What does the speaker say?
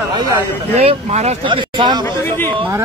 ये महाराष्ट्र किसान।